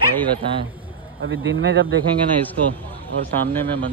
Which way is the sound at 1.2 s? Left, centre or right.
Right.